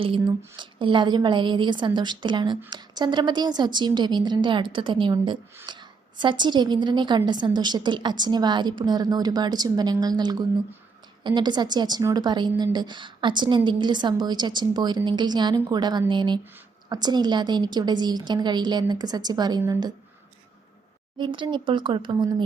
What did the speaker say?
തെളിയുന്നു. എല്ലാവരും വളരെയധികം സന്തോഷത്തിലാണ്. ചന്ദ്രമതിയും സച്ചിയും രവീന്ദ്രന്റെ അടുത്ത് തന്നെയുണ്ട്. സച്ചി രവീന്ദ്രനെ കണ്ട സന്തോഷത്തിൽ അച്ഛനെ വാരി പുണർന്ന് ഒരുപാട് ചുംബനങ്ങൾ നൽകുന്നു. എന്നിട്ട് സച്ചി അച്ഛനോട് പറയുന്നുണ്ട്, അച്ഛൻ എന്തെങ്കിലും സംഭവിച്ച് അച്ഛൻ പോയിരുന്നെങ്കിൽ ഞാനും കൂടെ വന്നേനെ, അച്ഛനില്ലാതെ എനിക്കിവിടെ ജീവിക്കാൻ കഴിയില്ല എന്നൊക്കെ സച്ചി പറയുന്നുണ്ട്. രവീന്ദ്രൻ ഇപ്പോൾ കുഴപ്പമൊന്നുമില്ല.